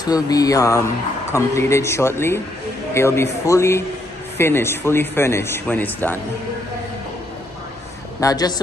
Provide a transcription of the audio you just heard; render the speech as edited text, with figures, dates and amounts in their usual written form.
Will be completed shortly. It'll be fully finished, fully furnished when it's done. Now, just to